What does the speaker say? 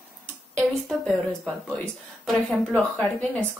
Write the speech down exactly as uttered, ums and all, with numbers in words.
He visto peores bad boys. Por ejemplo, Hardin es